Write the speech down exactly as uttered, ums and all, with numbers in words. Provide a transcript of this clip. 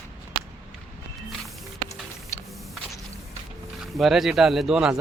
बऱ्याच इटा आणले दोन हजार.